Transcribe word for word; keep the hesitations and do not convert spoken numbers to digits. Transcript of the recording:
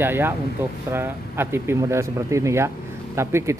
Ya, ya untuk A T V model seperti ini ya. Tapi kita